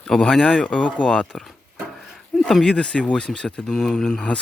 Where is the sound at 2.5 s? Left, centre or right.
Centre.